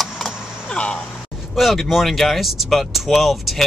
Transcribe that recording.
Well, good morning, guys. It's about 12:10.